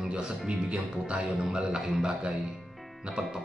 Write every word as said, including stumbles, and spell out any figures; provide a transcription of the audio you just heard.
Diyos at bibigyan po tayo ng malalaking bagay na pagpapala.